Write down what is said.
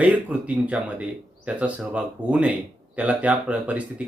गैरकृतींच्यामध्ये त्याचा सहभाग होऊ नये, त्याला त्या परिस्थिती.